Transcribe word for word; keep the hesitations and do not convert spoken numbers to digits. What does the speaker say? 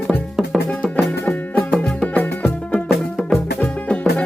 (no speech)